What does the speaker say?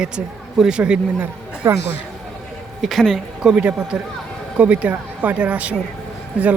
হচ্ছে পুরী শহীদ মিনার প্রাঙ্গণ। এখানে কবিতা পাঠের আসর জেলা।